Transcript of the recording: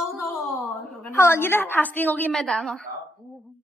好了，你的 pass 给我，给你买单了。